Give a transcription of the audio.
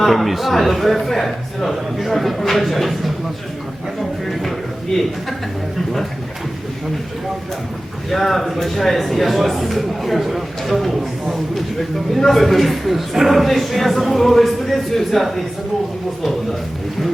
Комісії. Правильно, ВФ, Сережа, вибачаюся. Є. Я вибачаюся, я щось забув. Він у нас такий скромний, що я забув його в експедицію взяти і забув йому слово дати.